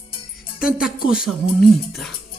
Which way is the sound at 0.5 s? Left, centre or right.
Centre.